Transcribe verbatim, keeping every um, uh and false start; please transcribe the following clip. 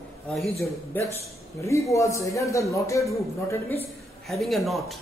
Uh, his back rib was against the knotted root. Knotted means having a knot.